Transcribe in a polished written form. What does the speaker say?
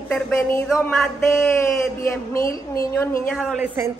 Intervenido más de 10.000 niños, niñas, adolescentes.